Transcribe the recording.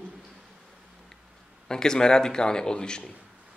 Len keď sme radikálne odlišní.